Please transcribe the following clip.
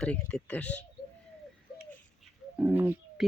стригти теж.